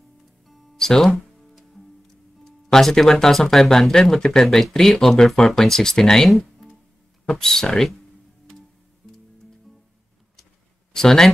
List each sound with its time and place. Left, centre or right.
0.5 s music: centre
2.4 s speech: centre
6.3 s music: centre
7.2 s speech: centre
11.0 s speech: centre